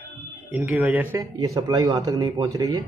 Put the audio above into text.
इनकी वजह से ये सप्लाई वहाँ तक नहीं पहुँच रही है।